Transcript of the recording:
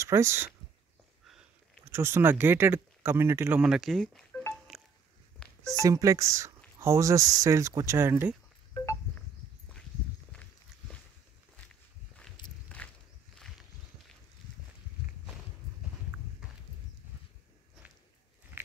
Price చూస్తున్న gated కమ్యూనిటీలో మనకి సింప్లెక్స్ హౌసెస్ సేల్స్కి వచ్చాయండి.